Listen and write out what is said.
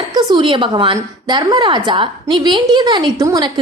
அதற்கு சூரிய பகவான், தர்மராஜா, நீ வேண்டியது அனைத்தும் உனக்கு